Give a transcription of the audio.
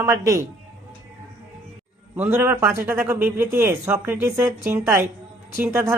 Number D. বন্ধুরা, এবার পাঁচটা দেখো, বিবৃতি এ, সক্রেটিসের চিন্তাধারা।